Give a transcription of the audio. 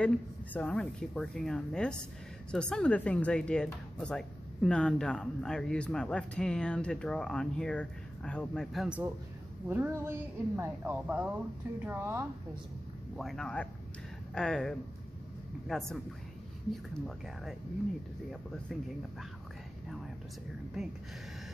So I'm going to keep working on this. So some of the things I did was like non-dom. I used my left hand to draw on here. I held my pencil literally in my elbow to draw, because why not? Got some, you can look at it. You need to be able to thinking about, okay, now I have to sit here and think.